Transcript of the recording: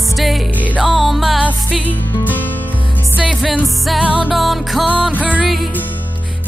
Stayed on my feet, safe and sound on concrete.